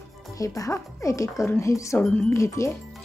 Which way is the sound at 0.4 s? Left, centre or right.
Left.